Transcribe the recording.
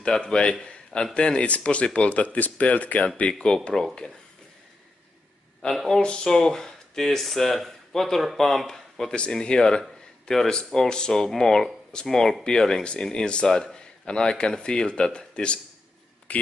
That way, and then it's possible that this belt can be go broken. And also this water pump, what is in here, there is also small bearings in inside, and I can feel that this.